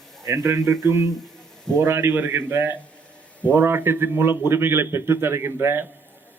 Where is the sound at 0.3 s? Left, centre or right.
Right.